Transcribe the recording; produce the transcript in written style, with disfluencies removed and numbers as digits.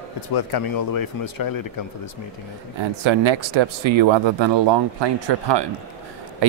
It's worth coming all the way from Australia to come for this meeting, I think. And so next steps for you, other than a long plane trip home, are